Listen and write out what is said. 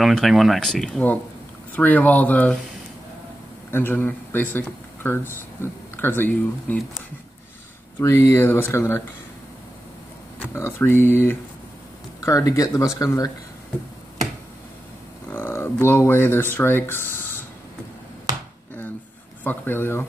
Only playing one Maxx C. Well, 3 of all the engine basic cards, the cards that you need. 3 the best card in the deck. 3 card to get the best card in the deck. Blow away their strikes. And fuck Paleo.